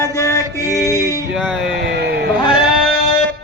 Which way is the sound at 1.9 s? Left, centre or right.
Right.